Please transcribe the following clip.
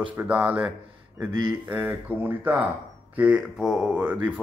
Ospedale di comunità che può.